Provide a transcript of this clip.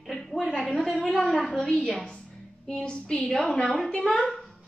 Recuerda que no te duelan las rodillas. Inspiro, una última.